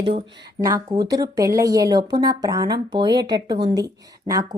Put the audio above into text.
నా కూతురు పెళ్ళయ్యేలోపు నా ప్రాణం పోయేటట్టు ఉంది. నా